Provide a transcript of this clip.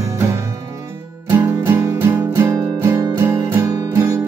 (no speech)